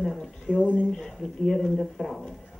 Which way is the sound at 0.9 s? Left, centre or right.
Centre.